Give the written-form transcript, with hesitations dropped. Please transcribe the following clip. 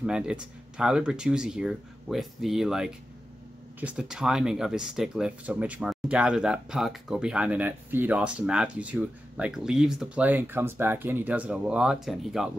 It's Tyler Bertuzzi here with the, like, just the timing of his stick lift. So Mitch Marner gather that puck, go behind the net, feed Auston Matthews, who like leaves the play and comes back in. He does it a lot, and he got